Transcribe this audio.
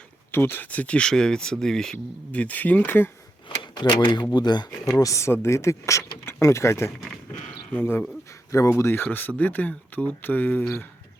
Тут це ті, що я відсадив їх від фінки. Треба їх буде розсадити. А ну тікайте. Треба буде їх розсадити. Тут.